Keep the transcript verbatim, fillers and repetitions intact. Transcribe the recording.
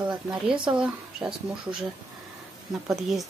Салат нарезала. Сейчас муж уже на подъезде.